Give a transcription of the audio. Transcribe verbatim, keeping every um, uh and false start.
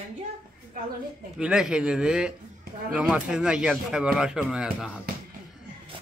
Belə şey dedi, romatizmə gəlib səbəbləşolmayasan.